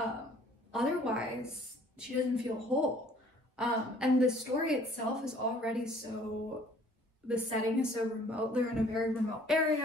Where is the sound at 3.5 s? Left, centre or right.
Centre.